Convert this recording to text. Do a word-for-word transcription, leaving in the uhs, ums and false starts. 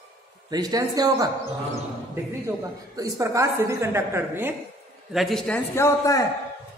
Resistance क्या होगा? Decrease होगा। तो इस प्रकार सेमीकंडक्टर में रेजिस्टेंस क्या होता है?